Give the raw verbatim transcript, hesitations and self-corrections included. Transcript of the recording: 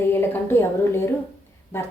వీళ్ళకంటూ ఎవరూ లేరు. భర్త.